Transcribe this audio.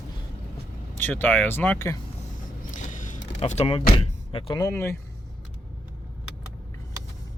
Читає знаки. Автомобіль економний.